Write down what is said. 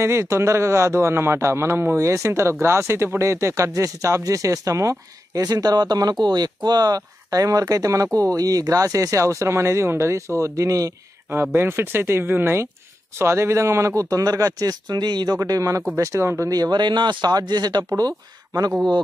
అనేది తొందరగా కాదు అన్నమాట. మనము వేసిన తర్వాత గ్రాస్ అయితే ఎప్పుడైతే కట్ చేసి చాప్ చేసి వేస్తామో, వేసిన తర్వాత మనకు ఎక్కువ టైం వరకు అయితే మనకు ఈ గ్రాస్ వేసే అవసరం అనేది ఉండదు. సో దీని బెనిఫిట్స్ అయితే ఇవి ఉన్నాయి. సో అదేవిధంగా మనకు తొందరగా వచ్చేస్తుంది. ఇది ఒకటి మనకు బెస్ట్గా ఉంటుంది. ఎవరైనా స్టార్ట్ చేసేటప్పుడు మనకు.